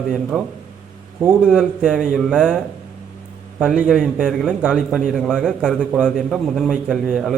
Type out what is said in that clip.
என்றும், கூடுதல் தேவையுள்ள பள்ளிகளின் பெயர்களையும் காலி பணியிடங்களாக கருதக்கூடாது என்றும் முதன்மை கல்வி.